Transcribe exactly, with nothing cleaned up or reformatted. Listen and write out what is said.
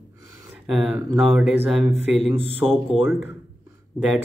Uh, nowadays I am feeling so cold that.